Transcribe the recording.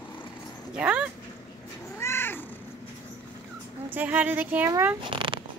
Yeah? Say hi to the camera.